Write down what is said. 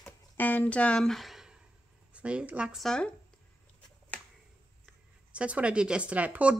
And see, like so. So that's what I did yesterday. I poured